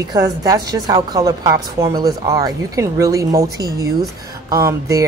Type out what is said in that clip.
Because that's just how ColourPop's formulas are. You can really multi-use their.